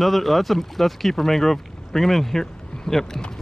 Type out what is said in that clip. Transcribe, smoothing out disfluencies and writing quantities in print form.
Another, that's a keeper mangrove. Bring him in here. Yep.